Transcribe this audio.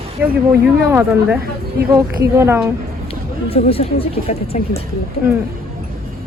여기 뭐 유명하던데. 이거랑 저거 시킬까? 대창 김치김밥? 응.